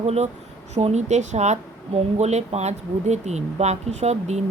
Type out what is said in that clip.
হলো শনিতে 7, মঙ্গলে 5, বুধে 3, বাকি সব দিন।